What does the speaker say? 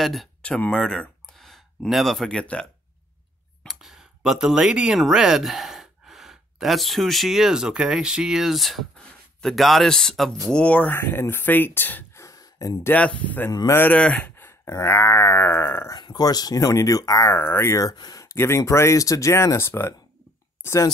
To murder. Never forget that. But the lady in red, that's who she is, okay? She is the goddess of war and fate and death and murder. Rawr. Of course, you know, when you do R, you're giving praise to Janus, but since